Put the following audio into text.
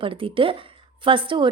படுத்திட்டு first ஒரு